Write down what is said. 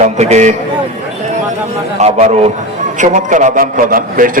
থেকে আবারও চমৎকার আদান প্রদান। বেশ।